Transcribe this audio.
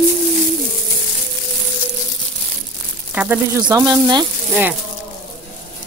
Cada bijuzão mesmo, né? É.